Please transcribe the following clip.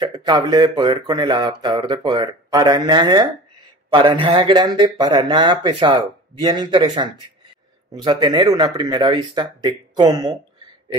cable de poder con el adaptador de poder. Para nada, para nada grande, para nada pesado. Bien interesante. Vamos a tener una primera vista de cómo